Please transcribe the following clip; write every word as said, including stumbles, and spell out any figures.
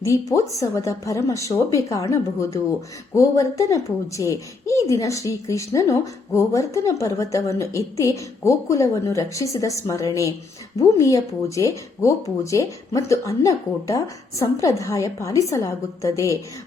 ದೀಪೋತ್ಸವದ ಪರಮ ಶೋಭೆ ಕಾಣಬಹುದು. ಗೋವರ್ಧನ ಪೂಜೆ. ಈ ದಿನ ಶ್ರೀಕೃಷ್ಣನು ಗೋವರ್ಧನ ಪರ್ವತವನ್ನು ಎತ್ತಿ ಗೋಕುಲವನ್ನು ರಕ್ಷಿಸಿದ ಸ್ಮರಣೆ. ಭೂಮಿಯ ಪೂಜೆ, ಗೋಪೂಜೆ ಮತ್ತು ಅನ್ನಕೂಟ ಸಂಪ್ರದಾಯ ಪಾಲಿಸಲಾಗುತ್ತದೆ.